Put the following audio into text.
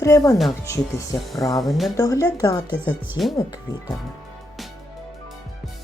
Треба навчитися правильно доглядати за цими квітами.